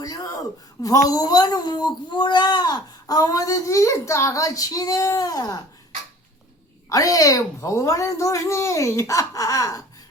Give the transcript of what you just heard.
হলো? ভগবান মুখ পোড়া আমাদের দিকে তাকাচ্ছি না। আরে ভগবানের দোষ নেই।